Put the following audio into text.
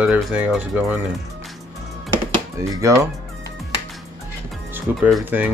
Let everything else go in there. There you go. Scoop everything